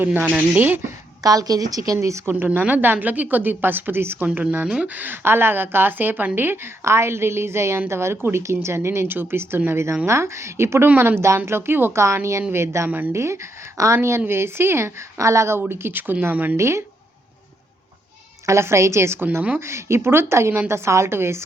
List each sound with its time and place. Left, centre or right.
0.0 s a woman's voice: right
1.2 s a woman's voice: right
2.0 s speech: right
2.3 s a woman's voice: right
4.6 s a woman's voice: centre
6.8 s a woman's voice: right
10.8 s a woman's voice: right
12.0 s a woman's voice: right
15.7 s a woman's voice: right
16.6 s speech: right
18.4 s a woman's voice: right
19.5 s a woman's voice: right